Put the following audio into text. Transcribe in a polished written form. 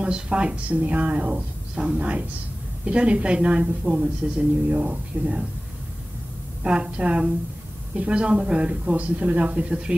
Almost fights in the aisles some nights. It only played 9 performances in New York, you know. But it was on the road, of course, in Philadelphia for 3